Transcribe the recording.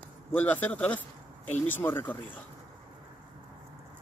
Vuelve a hacer otra vez el mismo recorrido.